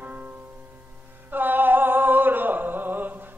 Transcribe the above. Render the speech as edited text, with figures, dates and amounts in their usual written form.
Out of